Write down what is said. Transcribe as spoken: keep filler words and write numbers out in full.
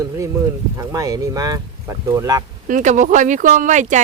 ผู้นี้หมื่นหางไม้อันนี้มาบัดโดนลัก มันก็บ่ค่อยมีความไว้ใจ